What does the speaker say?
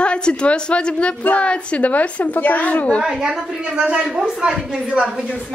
Кстати, твое свадебное платье, давай всем покажу. Да, я, например, даже альбом свадебный взяла, будем смотреть.